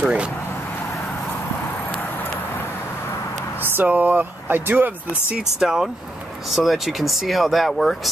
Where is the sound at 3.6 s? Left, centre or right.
Right.